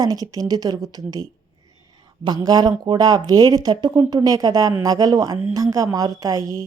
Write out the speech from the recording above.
దానికి తిండి దొరుకుతుంది. బంగారం కూడా వేడి తట్టుకుంటూనే కదా నగలు అందంగా మారుతాయి.